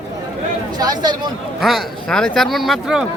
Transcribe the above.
হ্যাঁ, 4.5 মণ মাত্র।